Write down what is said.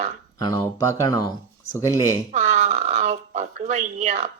ആണോ? ഉപ്പാക്കാണോ? സുഖല്ലേ? ആ, ഉപ്പാക്ക് വയ്യ.